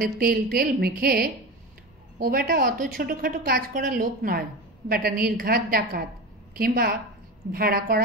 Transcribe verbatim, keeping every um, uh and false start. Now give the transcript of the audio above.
তেল টেল মেখে। ও বেটা অত ছোটোখাটো কাজ করা লোক নয়, বেটা নির্ঘাত ডাকাত কিংবা ভাড়া করা।